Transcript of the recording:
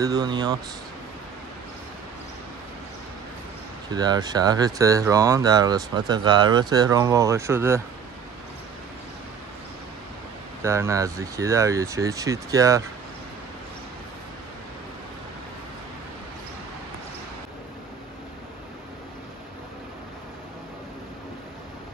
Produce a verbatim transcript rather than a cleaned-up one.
دنیاست که در شهر تهران، در قسمت غرب تهران واقع شده، در نزدیکی دریاچه چیتگر.